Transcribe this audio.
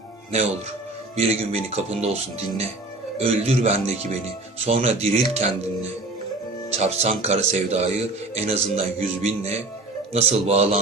Ne olur bir gün beni kapında olsun dinle. Öldür bendeki beni, sonra dirilt kendinle. Çarpsan kara sevdayı en azından 100 binle. Nasıl bağlan.